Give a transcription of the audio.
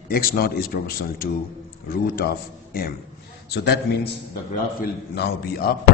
X naught is proportional to root of m. So that means the graph will now be a